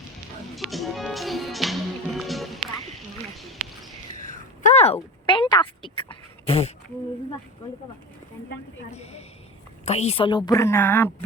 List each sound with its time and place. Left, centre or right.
0.5 s music: centre
4.2 s a sound: left
8.9 s a woman's voice: centre